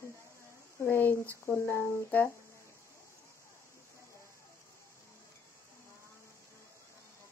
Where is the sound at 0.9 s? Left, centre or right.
Left.